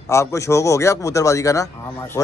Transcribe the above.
आपको शौक हो गया कबूतरबाजी का ना? हाँ। और।